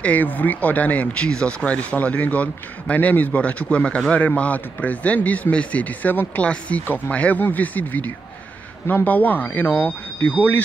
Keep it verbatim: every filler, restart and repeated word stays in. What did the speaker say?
Every other name, Jesus Christ, the Son of the living God. My name is Brother Chukwuemeka Maha to present this message, the seven classic of my heaven visit video. Number one, you know, the Holy